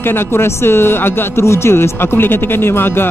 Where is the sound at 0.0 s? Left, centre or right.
Left.